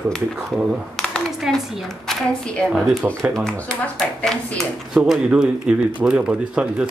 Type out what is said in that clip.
A big collar. This is 10 cm. 10 cm. This for cat one. So must by 10 cm. So what you do, if you worry about this side, you just